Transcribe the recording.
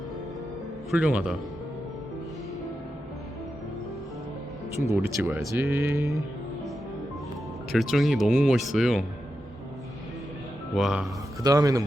훌륭하다. 좀 더 오래 찍어야지. 결정이 너무 멋있어요. 와, 그 다음에는.